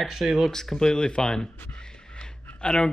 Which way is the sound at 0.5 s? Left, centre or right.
Centre.